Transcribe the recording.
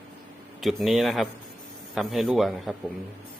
จุดนี้นะครับ ทำให้รั่วนะครับผม